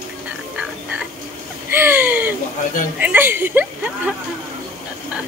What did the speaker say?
Mahal dyan.